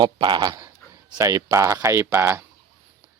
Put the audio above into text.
ปลา ไส้ปลา ไข่ปลา